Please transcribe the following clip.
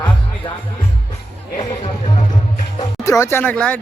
મિત્રો, અચાનક લાઈટ.